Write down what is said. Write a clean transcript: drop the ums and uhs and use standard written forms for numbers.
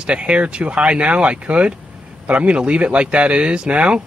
Just a hair too high now, I could, but I'm going to leave it like that it is now.